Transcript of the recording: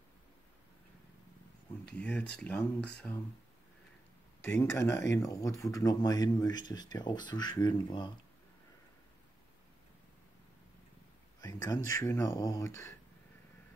Und jetzt langsam denk an einen Ort, wo du noch mal hin möchtest, der auch so schön war. Ein ganz schöner Ort.